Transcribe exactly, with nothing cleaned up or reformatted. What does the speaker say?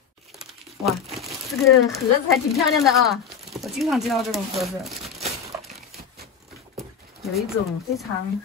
哇，这个盒子还挺漂亮的啊！我经常见到这种盒子，有一种非常。